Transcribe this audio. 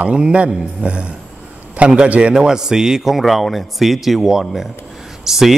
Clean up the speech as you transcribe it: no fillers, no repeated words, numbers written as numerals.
งแน่นนะ ท่านก็เห็นได้ว่าสีของเราเนี่ยสีจีวรเนี่ย สี